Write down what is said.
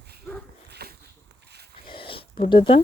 Burada da.